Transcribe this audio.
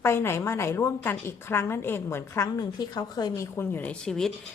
ไปไหนมาไหนร่วมกันอีกครั้งนั่นเองเหมือนครั้งหนึ่งที่เขาเคยมีคุณอยู่ในชีวิต